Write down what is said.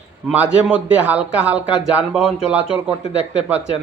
মাঝে মধ্যে হালকা হালকা যানবাহন চলাচল করতে দেখতে পাচ্ছেন।